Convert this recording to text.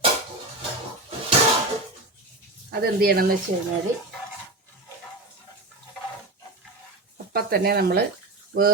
അതെന്ത് ചെയ്യണമെന്ന് വെച്ച് കഴിഞ്ഞാൽ അപ്പം തന്നെ നമ്മൾ.